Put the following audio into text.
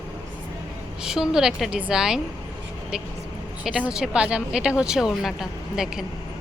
সুন্দর একটা ডিজাইন। এটা হচ্ছে পাজামা, এটা হচ্ছে ওড়নাটা দেখেন।